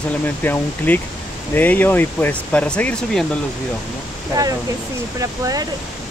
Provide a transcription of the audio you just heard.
Solamente a un clic de ello y pues para seguir subiendo los videos, ¿no? Claro que sí, para poder